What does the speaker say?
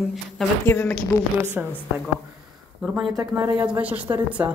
Nawet nie wiem, jaki był w ogóle sens tego. Normalnie tak na Reja 24C.